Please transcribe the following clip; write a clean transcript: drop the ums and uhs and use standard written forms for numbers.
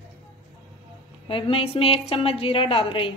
अब मैं इसमें 1 चम्मच जीरा डाल रही हूँ।